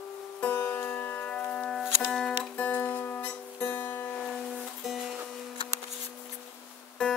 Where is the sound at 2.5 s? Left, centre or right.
Left.